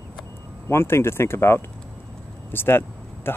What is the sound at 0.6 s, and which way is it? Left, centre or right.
Speech, left.